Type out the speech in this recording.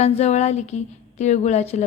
जवळ आली की तिळगुळाचे.